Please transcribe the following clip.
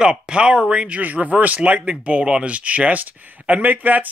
A Power Rangers reverse lightning bolt on his chest and make that